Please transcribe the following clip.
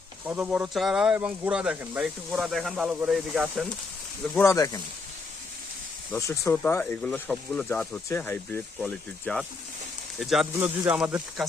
কত বড় চারা এবং গোড়া দেখেন ভাই, একটু গোড়া দেখান ভালো করে, এদিকে আসেন, গোড়া দেখেন। দর্শক শ্রোতা, এগুলো সবগুলো জাত হচ্ছে হাইব্রিড কোয়ালিটির জাত। এই জাতগুলো যদি আমাদের কাছ